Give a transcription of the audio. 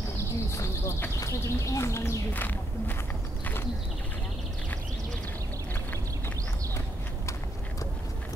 Det er du som går. For med en gang du på en måte må stoppe inntaket igjen, så blir det.